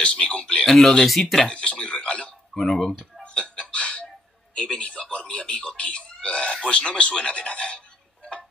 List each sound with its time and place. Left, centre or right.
0.0 s speech: left
0.7 s speech: centre
1.4 s speech: left
2.5 s speech: centre
3.2 s music: left
4.6 s speech: left